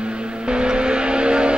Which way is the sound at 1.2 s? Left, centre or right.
Right.